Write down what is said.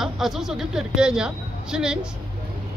Has also gifted Kenya shillings.